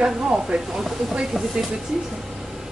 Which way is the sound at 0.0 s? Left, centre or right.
Right.